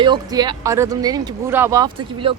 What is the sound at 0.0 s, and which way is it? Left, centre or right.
Speech, centre.